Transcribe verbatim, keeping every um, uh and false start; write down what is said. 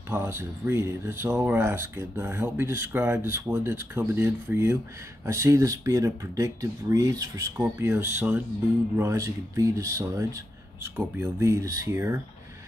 Positive reading. That's all we're asking. Uh, help me describe this one that's coming in for you. I see this being a predictive reads for Scorpio Sun, Moon, Rising, and Venus signs. Scorpio Venus here.